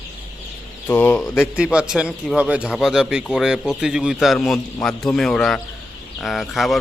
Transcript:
তো দেখতেই পাচ্ছেন কিভাবে ঝাপাঝাপি করে প্রতিযোগিতার মাধ্যমে ওরা খাবার।